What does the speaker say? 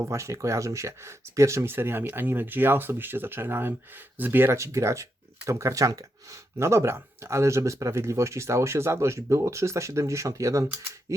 Właśnie kojarzy mi się z pierwszymi seriami anime, gdzie ja osobiście zaczynałem zbierać i grać tą karciankę. No dobra, ale żeby sprawiedliwości stało się zadość, było 371 i